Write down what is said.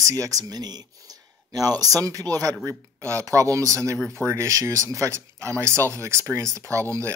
CXMini. Now, some people have had problems and they've reported issues. In fact, I myself have experienced the problem that